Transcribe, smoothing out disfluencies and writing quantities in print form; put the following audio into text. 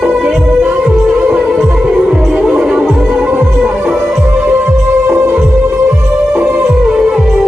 దేవుడు కాచి కాపాడి జత చేసిన దేవుని నామాన్ని కనపరుచుదాం.